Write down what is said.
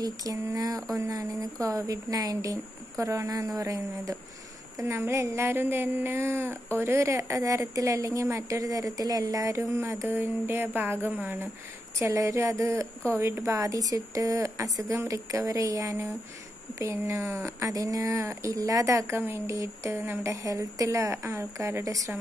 ഇരിക്കുന്ന ഒന്നാണ് ഇന്ന് COVID-19 corona എന്ന് പറയുന്നത്. അപ്പം നമ്മളെല്ലാവരും തന്നെ ഒരു തരത്തിലല്ലെങ്കിൽ മറ്റൊരു തരത്തിൽ എല്ലാവരും അതിന്റെ ഭാഗമാണ്. ചിലർ അത് കോവിഡ് ബാധിച്ചിട്ട് അസുഖം റിക്കവർ ചെയ്യാൻ, പിന്നെ അതിനെ ഇല്ലാതാക്കാൻ വേണ്ടിയിട്ട് നമ്മുടെ ഹെൽത്തിലെ ആൾക്കാരുടെ ശ്രമം.